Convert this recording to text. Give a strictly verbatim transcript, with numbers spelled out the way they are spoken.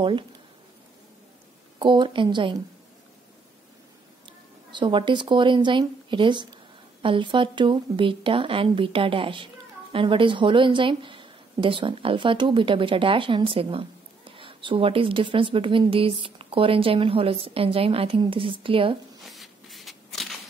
Called core enzyme. So what is core enzyme? It is alpha two, beta and beta dash. And what is holoenzyme? This one, alpha two, beta, beta dash and sigma. So what is difference between these core enzyme and holoenzyme? I think this is clear.